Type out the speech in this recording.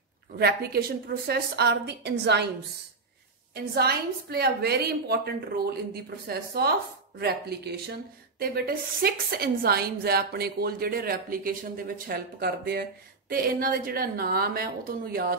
Replication process are the enzymes. Enzymes play a very important role in the process of replication. تے بیٹے، 6 enzymes ہے اپنے کول جیہڑے ریپلیکیشن دے وچ ہیلپ کردے آ، تے ایہناں دے جیہڑا نام ہے اوہ تہانوں یاد۔